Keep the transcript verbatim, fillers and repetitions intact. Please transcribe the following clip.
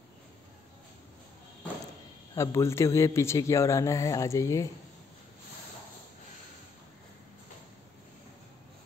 अब बोलते हुए पीछे की ओर आना है, आ जाइए।